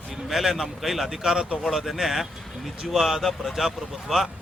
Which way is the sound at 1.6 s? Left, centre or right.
Centre.